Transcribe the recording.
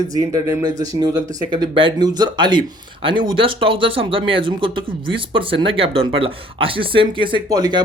Zee entertainment जशी news आली तशी एखादी बॅड न्यूज जर आली आणि उद्या स्टॉक जर समजा मी अज्युम करतो की 20% गॅप डाऊन पडला, अशी सेम केस एक पॉलिकॅब.